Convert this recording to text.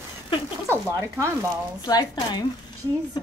That's a lot of cotton balls. It's lifetime. Jesus.